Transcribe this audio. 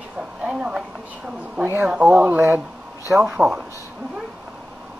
I know, like a picture from We have OLED cell phones. Mm-hmm.